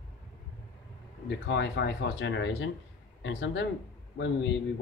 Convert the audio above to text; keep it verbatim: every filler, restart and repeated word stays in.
The Core i five fourth generation, and sometimes when we, we